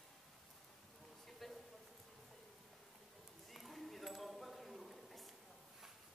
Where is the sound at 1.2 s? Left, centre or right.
Centre.